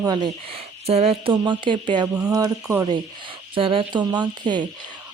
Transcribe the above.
বলে, যারা তোমাকে ব্যবহার করে, যারা তোমাকে।